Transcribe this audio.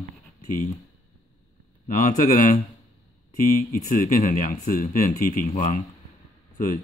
T，然后这个呢，t 一次变成两次，变成 t 平方，所以。